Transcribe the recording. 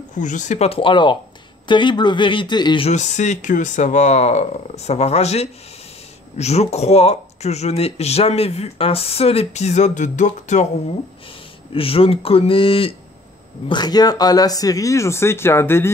Ou je sais pas trop. Alors, terrible vérité, et je sais que ça va rager. Je crois que je n'ai jamais vu un seul épisode de Doctor Who. Je ne connais rien à la série. Je sais qu'il y a un délire.